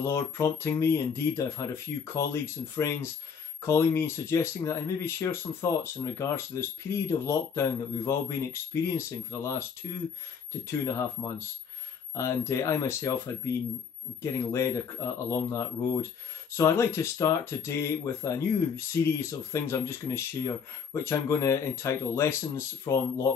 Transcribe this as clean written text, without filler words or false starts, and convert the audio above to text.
Lord prompting me. Indeed, I've had a few colleagues and friends calling me and suggesting that I maybe share some thoughts in regards to this period of lockdown that we've all been experiencing for the last 2 to 2.5 months. And I myself had been getting led along that road. So I'd like to start today with a new series of things I'm just going to share, which I'm going to entitle Lessons from Lockdown.